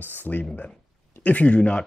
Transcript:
sleeving them. If you do not